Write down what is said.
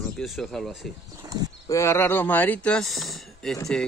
No pienso dejarlo así. Voy a agarrar dos maderitas.